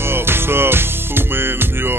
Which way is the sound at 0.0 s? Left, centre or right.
Right.